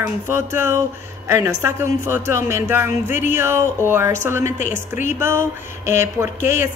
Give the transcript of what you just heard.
Un foto, o no, saca un foto, mandar un video o solamente escribo por qué.